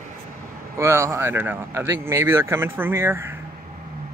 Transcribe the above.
Well, I don't know. I think maybe they're coming from here.